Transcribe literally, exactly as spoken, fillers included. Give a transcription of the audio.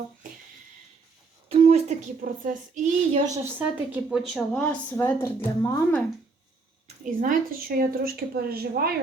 Тому ось такий процес. І я ж все-таки почала светр для мами. І знаєте, що я трошки переживаю?